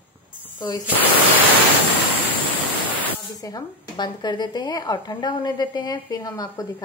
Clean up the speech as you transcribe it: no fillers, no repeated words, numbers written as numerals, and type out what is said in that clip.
तो इसे अब इसे हम बंद कर देते हैं और ठंडा होने देते हैं। फिर हम आपको दिखा।